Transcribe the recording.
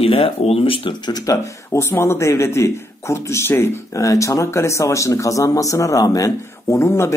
İle olmuştur. Çocuklar, Osmanlı Devleti Çanakkale Savaşı'nı kazanmasına rağmen onunla